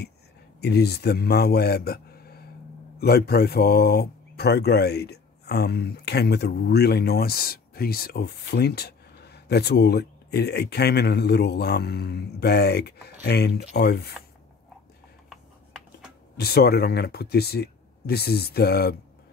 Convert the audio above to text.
It is the Moab low profile ProGrade. Came with a really nice piece of flint. That's all it came in a little bag, and I've decided I'm going to put this. This is the